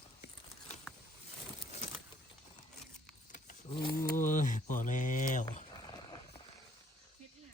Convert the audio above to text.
โอ้ย พอแล้ว